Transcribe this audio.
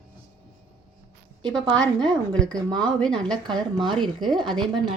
இப்போ பாருங்கள், உங்களுக்கு மாவே நல்லா கலர் மாறி இருக்குது. அதே மாதிரி.